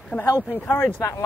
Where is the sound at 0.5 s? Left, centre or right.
Left.